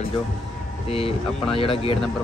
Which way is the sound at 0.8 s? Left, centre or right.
Centre.